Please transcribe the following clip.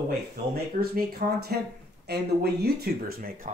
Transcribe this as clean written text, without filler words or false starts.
The way filmmakers make content and the way YouTubers make content.